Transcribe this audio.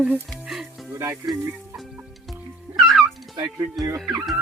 ดูได้ครึ่ง ได้ครึ่งเดียว